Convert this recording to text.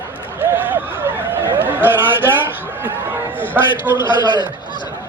राजा, काय कोण खाली घाले?